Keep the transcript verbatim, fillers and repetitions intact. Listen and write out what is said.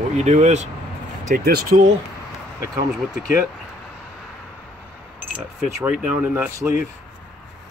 What you do is take this tool that comes with the kit, that fits right down in that sleeve.